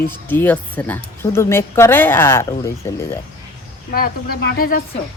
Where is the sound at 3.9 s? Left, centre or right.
Left.